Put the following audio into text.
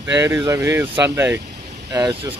There it is over here, Sunday. It's just